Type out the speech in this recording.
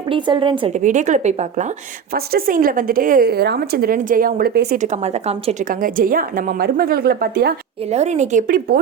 எப்படி சொல்கிறேன்னு சொல்லிட்டு வீடியோக்குள்ளே போய் பார்க்கலாம். ஃபஸ்ட்டு சீனில் வந்துட்டு ராமச்சந்திரன் ஜெயா அவங்கள பேசிகிட்டு இருக்க மாதிரி தான் காமிச்சிட்டு இருக்காங்க. ஜெயா, நம்ம மருமகள்களை பார்த்தியா, எல்லாரும் இன்னைக்கு எப்படி